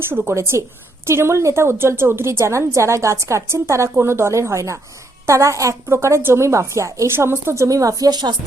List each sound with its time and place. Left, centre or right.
0.3 s a woman's voice: right